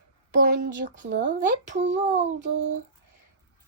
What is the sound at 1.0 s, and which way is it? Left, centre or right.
Speech, right.